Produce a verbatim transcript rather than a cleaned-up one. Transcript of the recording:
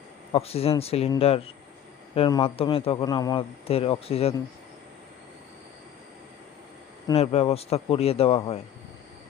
Oxygen সিলিন্ডারের মাধ্যমে তখন আমাদের অক্সিজেনের ব্যবস্থা করিয়ে দেওয়া হয়।